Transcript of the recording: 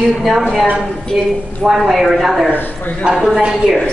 You've known him in one way or another for many years.